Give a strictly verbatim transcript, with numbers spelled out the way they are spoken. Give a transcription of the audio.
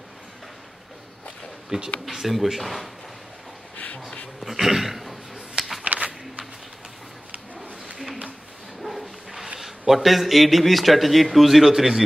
पीछे same question. What is A D B strategy two zero three zero?